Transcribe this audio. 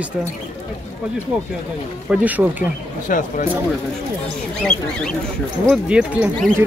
По дешевке отдаю. По дешевке. Сейчас пройду. Вот детки.